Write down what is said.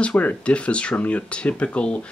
This is where it differs from your typical